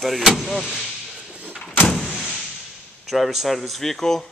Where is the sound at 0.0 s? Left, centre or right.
Centre.